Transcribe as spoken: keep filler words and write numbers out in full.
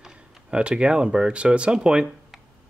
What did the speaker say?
uh, to Gatlinburg. So at some point,